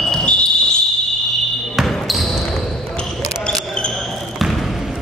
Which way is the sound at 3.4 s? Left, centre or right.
Left.